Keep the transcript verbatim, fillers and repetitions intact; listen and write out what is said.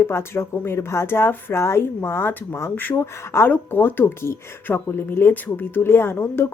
পাঁচ রকমের ভাজা, ফ্রাই, মাছ, মাংস, আরও কত কি। সকলে মিলে ছবি তুলে আনন্দ।